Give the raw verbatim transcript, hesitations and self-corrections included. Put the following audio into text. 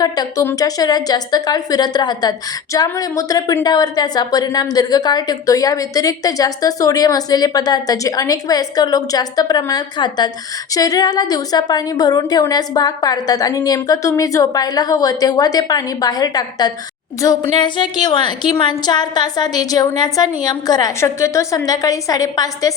घटक तुमच्या शरीरात जास्त काळ फिरत राहतात, ज्यामुळे मूत्रपिंडावर त्याचा परिणाम दीर्घकाळ टिकतो. या व्यतिरिक्त जास्त सोडियम असलेले पदार्थ, जे अनेक वयस्कर लोक जास्त प्रमाणात खातात, शरीराला दिवसा पाणी भरून ठेवण्यास भाग पाडतात आणि नेमकं तुम्ही झोपायला हवं तेव्हा ते पाणी बाहेर टाकतात. झोपण्याच्या किंवा किमान चार तास आधी जेवण्याचा नियम करा. शक्यतो संध्याकाळी साडेपाच ते.